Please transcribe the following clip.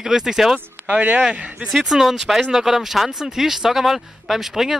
Grüß dich, servus. Hallo. Wir sitzen und speisen da gerade am Schanzentisch. Sag einmal, beim Springen,